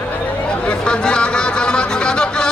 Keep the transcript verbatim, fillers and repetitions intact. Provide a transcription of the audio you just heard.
जी आ गए, जलवा दिखा दो।